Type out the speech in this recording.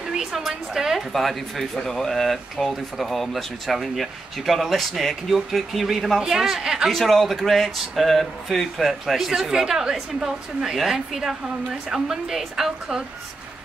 The week's on Wednesday. Providing food for the clothing for the homeless. We're telling you, she's got a list here. Can you read them out for us? These are all the great food places. These are the food outlets in Bolton that feed our homeless. On Monday it's Alcods.